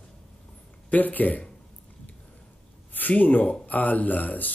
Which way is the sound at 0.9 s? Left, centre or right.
Left.